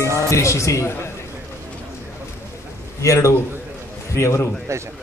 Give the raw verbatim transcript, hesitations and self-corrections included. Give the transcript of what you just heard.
ಉದ್ದೇಶಿಸಿ ಎರಡು ಅವರು.